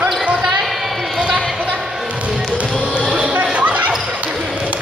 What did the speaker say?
交代。交代。交代。